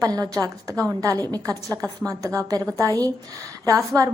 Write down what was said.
పనిలో జాగ్రత్తగా ఉండాలి. మీ ఖర్చులు అకస్మాత్తుగా పెరుగుతాయి. రాశివారు.